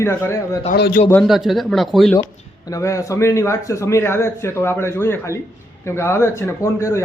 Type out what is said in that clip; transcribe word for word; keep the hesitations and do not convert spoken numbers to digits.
ના કરે. હવે તાળો જો બંધ જ છે, હમણાં ખોઈ લો. અને હવે સમીરની વાત છે, સમીરે આવે જ છે, તો આપણે જોઈએ ખાલી, કેમ કે આવે જ છે ને ફોન કર્યો.